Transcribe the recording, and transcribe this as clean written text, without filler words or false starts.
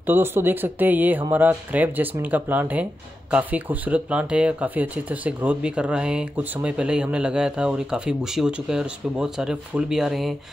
तो दोस्तों देख सकते हैं ये हमारा क्रेप जैस्मिन का प्लांट है। काफ़ी खूबसूरत प्लांट है, काफ़ी अच्छी तरह से ग्रोथ भी कर रहा है। कुछ समय पहले ही हमने लगाया था और ये काफ़ी बुशी हो चुका है और इस पर बहुत सारे फूल भी आ रहे हैं।